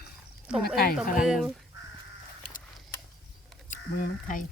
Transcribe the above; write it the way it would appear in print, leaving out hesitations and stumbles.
ต้มเอิงต้มเอิง มือมันไข่